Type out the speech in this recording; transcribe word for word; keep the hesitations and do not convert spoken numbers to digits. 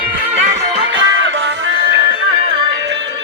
แต่หนูบ่กล้าบอกอ้าย